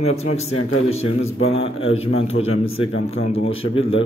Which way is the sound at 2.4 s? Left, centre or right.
Left.